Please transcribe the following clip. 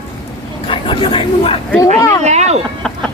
ขายรถยังไงมึงวะ จริงป่ะ แล้ว